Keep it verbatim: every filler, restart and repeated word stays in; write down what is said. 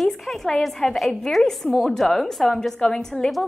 These cake layers have a very small dome, so I'm just going to level